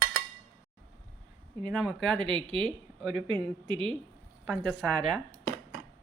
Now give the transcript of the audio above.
ഇനി നമുക്ക് അതിലേക്ക് ഒരു ഇത്തിരി പഞ്ചസാര.